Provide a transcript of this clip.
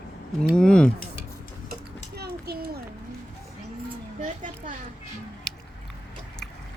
อืม ลองกินหมด เลือดจะปลา